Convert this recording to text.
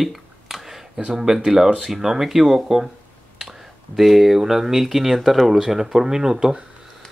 Es un ventilador, si no me equivoco, de unas 1500 revoluciones por minuto.